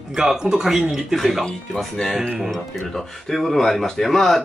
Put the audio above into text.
が本当鍵握ってるというか。握ってますね。こうなってくると。ということもありまして、まあ、